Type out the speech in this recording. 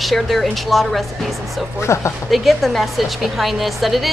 Shared their enchilada recipes and so forth. They get the message behind this, that it